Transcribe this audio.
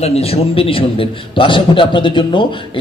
শুনবেনই শুনবেন। তো আশা করি আপনাদের জন্য।